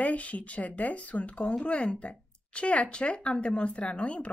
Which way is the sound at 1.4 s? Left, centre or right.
Centre.